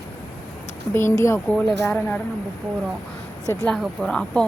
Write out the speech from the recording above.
இப்போ இந்தியாவுக்கோ இல்லை வேறு நாடோ நம்ம போகிறோம், செட்டில் ஆக போகிறோம். அப்போ.